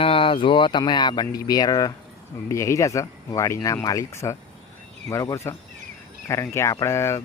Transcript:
જો તમે આ બંડી બેર બેસી રહ્યા છે, વાડીના માલિક છે, બરોબર છે. કારણ કે આપણે.